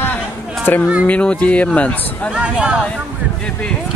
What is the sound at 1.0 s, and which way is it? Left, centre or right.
Speech, centre.